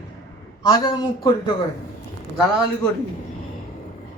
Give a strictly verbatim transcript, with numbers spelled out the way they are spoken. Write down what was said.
হাজার মুখ করি তোকে, গালাগালি করি।